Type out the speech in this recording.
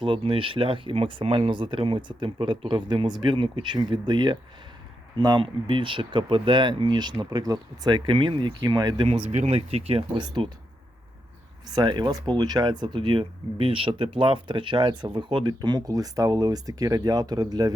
Складний шлях і максимально затримується температура в димозбірнику, чим віддає нам більше КПД, ніж, наприклад, цей камін, який має димозбірник тільки ось тут. Все, і у вас виходить тоді більше тепла втрачається, виходить, тому коли ставили ось такі радіатори для